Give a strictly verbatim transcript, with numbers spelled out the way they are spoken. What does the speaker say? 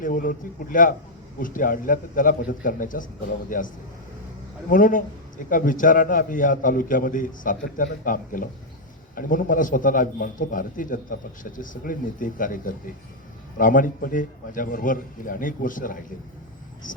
लेवलवरती कुठल्या गोष्टी आणल्या तर त्याला मदत करण्याच्या संदर्भामध्ये असते. आणि म्हणून एका विचारानं आम्ही या तालुक्यामध्ये सातत्यानं काम केलं आणि म्हणून मला स्वतःला अभिमान वाटतो, भारतीय जनता पक्षाचे सगळे नेते, कार्यकर्ते प्रामाणिकपणे माझ्याबरोबर गेले अनेक वर्ष राहिले.